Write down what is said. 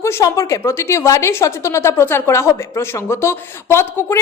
সম্পর্কে প্রতিটি ওয়ার্ডে সচেতনতা প্রচার করা হবে। প্রসঙ্গত, পথ কুকুরের।